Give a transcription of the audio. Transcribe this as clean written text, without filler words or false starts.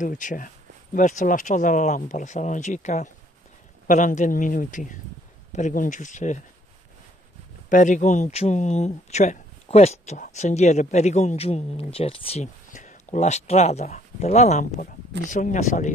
Conduce verso la strada della Lampada saranno circa 40 minuti per cioè questo sentiero per ricongiungersi con la strada della Lampada bisogna salire.